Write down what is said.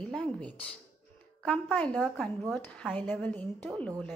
Language. Compiler convert high level into low level.